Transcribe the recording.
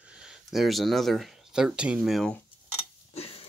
There's another 13 mil.